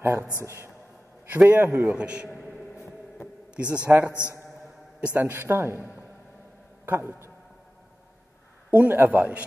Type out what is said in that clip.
Herzig, schwerhörig. Dieses Herz ist ein Stein, kalt, unerweicht.